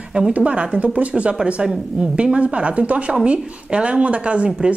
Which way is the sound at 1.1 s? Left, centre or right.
Right.